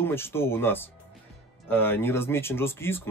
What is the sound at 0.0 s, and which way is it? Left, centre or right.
Speech, centre.